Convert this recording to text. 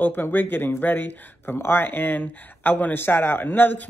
Open. We're getting ready from our end. I want to shout out another